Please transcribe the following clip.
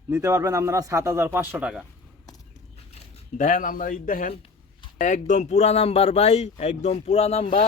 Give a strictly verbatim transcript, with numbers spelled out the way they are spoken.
নিতে পারবেন আপনারা সাত হাজার পাঁচশো টাকা। দেখেন আপনারা ঈদ দেখেন, একদম পুরা নাম্বার ভাই, একদম পুরা নাম্বার।